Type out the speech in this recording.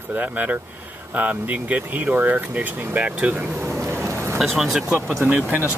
For that matter. You can get heat or air conditioning back to them. This one's equipped with the new Pentastar